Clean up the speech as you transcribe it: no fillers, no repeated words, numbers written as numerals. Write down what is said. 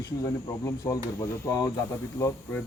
Issues आनी problem solve करपाचो तो हांव जाता तितलो प्रयत्न.